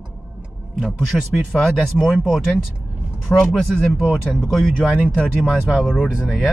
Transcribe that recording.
Now push your speed first, that's more important. Progress is important because you're joining 30 miles per hour road, isn't it? Yeah.